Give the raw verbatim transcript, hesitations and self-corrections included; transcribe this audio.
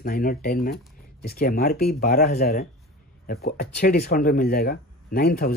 Nine और ten में, इसकी M R P बारह हज़ार है, आपको अच्छे डिस्काउंट पे मिल जाएगा नाइन थाउजेंड।